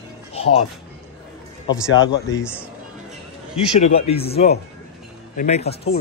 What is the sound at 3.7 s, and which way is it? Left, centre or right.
Speech, centre.